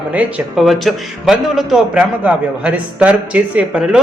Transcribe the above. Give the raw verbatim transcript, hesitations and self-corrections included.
చెప్పవచ్చు. బంధువులతో ప్రేమగా వ్యవహరిస్తారు. చేసే పనిలో.